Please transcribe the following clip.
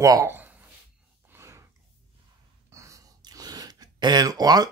Wall. And a lot.